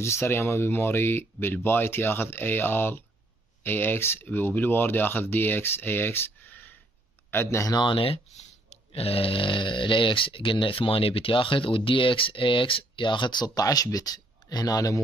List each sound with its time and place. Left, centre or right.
0.0 s speech: left
7.7 s speech: left
9.3 s speech: left